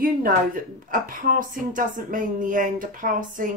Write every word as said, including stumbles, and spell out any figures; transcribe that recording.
You know that a passing doesn't mean the end. A passing.